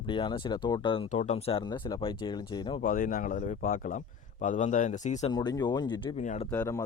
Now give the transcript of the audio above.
இப்படியான சில தோட்டம் சார்ந்த சில பயிற்சிகளும் செய்யணும். இப்போ அதையும் நாங்கள் அதில் போய் பார்க்கலாம். இப்போ அது வந்து இந்த சீசன் முடிஞ்சு ஓஞ்சிட்டு பின்னி அடுத்த நேரம்.